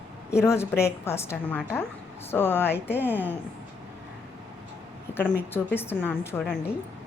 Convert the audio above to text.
ఈరోజు బ్రేక్ఫాస్ట్ అనమాట. సో అయితే ఇక్కడ మీకు చూపిస్తున్నాను చూడండి.